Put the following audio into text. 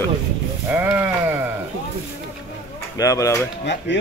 Ha. Ne haber abi?